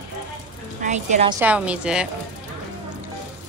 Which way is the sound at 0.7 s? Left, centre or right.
Right.